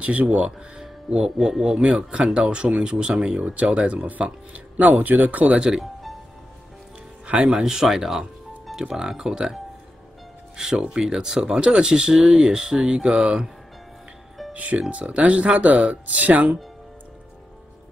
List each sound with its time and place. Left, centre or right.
0.0 s speech: right
0.7 s speech: centre
7.2 s speech: right
7.6 s speech: centre
10.6 s speech: centre
14.5 s speech: right